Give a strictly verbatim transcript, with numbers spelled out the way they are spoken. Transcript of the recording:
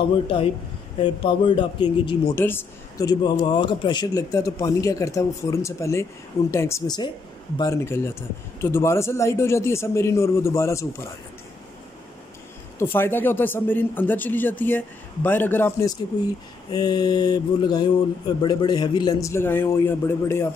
Power type powered आप कहेंगे जी Motors. तो जब हवा का प्रेशर लगता है तो पानी क्या करता है, वो फ़ौरन से पहले उन टैंक्स में से बाहर निकल जाता है। तो दोबारा से लाइट हो जाती है सबमरीन और वो दोबारा से ऊपर आ जाती है। तो फ़ायदा क्या होता है, सबमरीन अंदर चली जाती है। बाहर अगर आपने इसके कोई ए, वो लगाए हो, बड़े बड़े हैवी लेंस लगाए हो या बड़े बड़े आप।